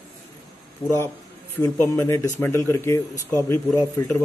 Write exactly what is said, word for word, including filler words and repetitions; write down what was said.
पूरा fuel pump मैंने dismantle करके उसका भी पूरा फिल्टर।